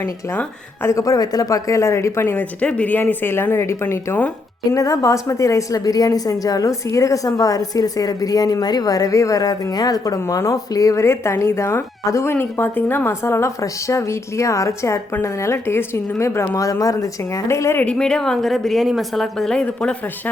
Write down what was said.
பண்ணிக்கலாம். அதுக்கப்புறம் வெத்தலை பாக்கு எல்லாம் ரெடி பண்ணி வச்சுட்டு பிரியாணி செய்யலான்னு ரெடி பண்ணிட்டோம். என்னதான் பாஸ்மதி ரைஸில் பிரியாணி செஞ்சாலும் சீரக சம்பா அரிசியில் செய்கிற பிரியாணி மாதிரி வரவே வராதுங்க. அது கூட மனம் ஃப்ளேவரே தனி தான். அதுவும் இன்றைக்கி பார்த்தீங்கன்னா மசாலாலாம் ஃப்ரெஷ்ஷாக வீட்லேயே அரைச்சி ஆட் பண்ணதுனால டேஸ்ட் இன்னுமே பிரமாதமாக இருந்துச்சுங்க. கடையில் ரெடிமேடாக வாங்குற பிரியாணி மசாலாக்கு பதிலாக இது போல் ஃப்ரெஷ்ஷாக